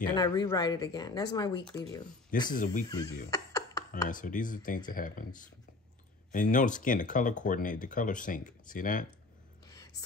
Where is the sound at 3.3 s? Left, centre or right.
Centre.